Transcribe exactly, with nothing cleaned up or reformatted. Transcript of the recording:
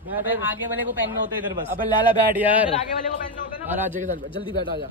अबे आगे वाले को पहनना होता है इधर बस। अबे लाला बैठ यार, आगे वाले को पहनना होता है ना। राज्य के साथ जल्दी बैठ, आ जा।